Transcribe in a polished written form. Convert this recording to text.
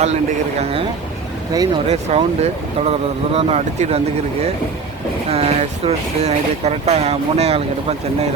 ஆள் நின்றுக்கு இருக்காங்க. ட்ரெயின் ஒரே சவுண்டு தொட தொட தொடன்னு அடிச்சுட்டு வந்துக்கிருக்கு. எக்ஸ்பிரஸ் நைட்டு கரெக்டாக 3:15 எடுப்பேன் சென்னையில்.